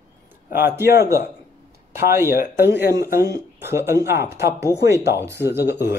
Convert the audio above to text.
啊，第二个，它也 NMN 和 N-UP，它不会导致这个恶。